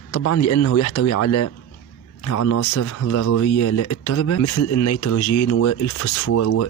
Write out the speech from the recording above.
طبعا لأنه يحتوي على عناصر ضرورية للتربة مثل النيتروجين والفوسفور.